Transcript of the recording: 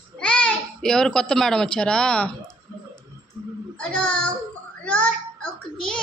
ఎవరు కొత్త మేడం వచ్చారా? ఒకటి.